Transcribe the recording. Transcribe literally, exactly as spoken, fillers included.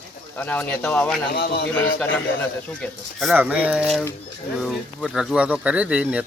અને આ નેતાઓ આવવાના, ચૂંટણી બહિષ્કારના બેનર છે, શું કહેશો? એટલે અમે અ, રજૂઆતો કરી હતી.